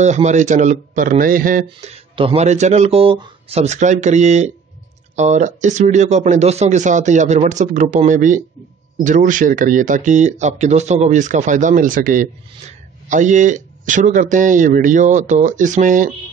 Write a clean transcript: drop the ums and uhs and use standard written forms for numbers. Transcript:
हमारे चैनल पर नए हैं तो हमारे चैनल को सब्सक्राइब करिए और इस वीडियो को अपने दोस्तों के साथ या फिर व्हाट्सएप ग्रुपों में भी ज़रूर शेयर करिए ताकि आपके दोस्तों को भी इसका फ़ायदा मिल सके। आइए शुरू करते हैं ये वीडियो। तो इसमें